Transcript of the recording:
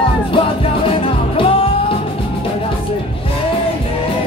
What coming out? Come on! And I say, hey, hey.